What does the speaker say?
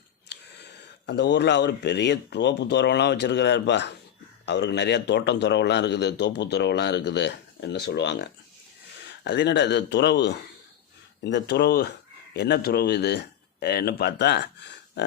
அந்த ஊரில் அவர் பெரிய தோப்பு துறவெல்லாம் வச்சுருக்கிறாருப்பா, அவருக்கு நிறையா தோட்டம் துறவெல்லாம் இருக்குது, தோப்பு துறவெல்லாம் இருக்குது என்ன சொல்லுவாங்க. அது என்னடா இது துறவு, இந்த துறவு என்ன துறவு இது என்ன பார்த்தா,